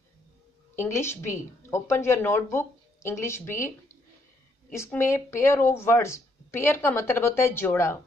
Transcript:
English B, open your notebook, English B. इसमें pair of words, pair का मतलब होता है जोड़ा।